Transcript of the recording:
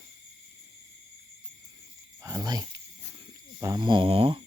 ปลาอะไร ปลาหมอ